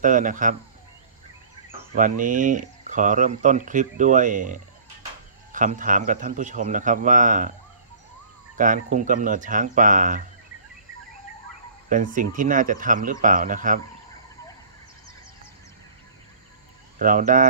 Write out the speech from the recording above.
เตอร์นะครับ วันนี้ขอเริ่มต้นคลิปด้วย คำถามกับท่านผู้ชมนะครับว่าการคุมกำเนิดช้างป่า เป็นสิ่งที่น่าจะทำหรือเปล่านะครับ เราได้